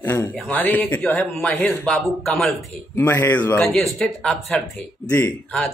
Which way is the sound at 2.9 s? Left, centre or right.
Left.